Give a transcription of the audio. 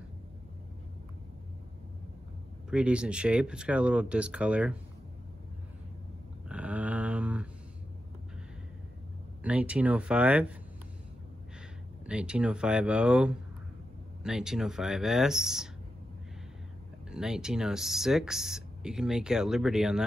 Pretty decent shape. It's got a little discolor. 1905, 19050, 1905S, 1906. You can make out Liberty on that.